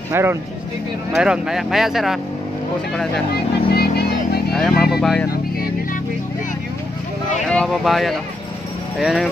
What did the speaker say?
Mayroon. Mayroon. Maya, maya sir ah. Pusin ko lang sir. Ayan mga babayan oh. Ayan mga babayan oh. Ayan yung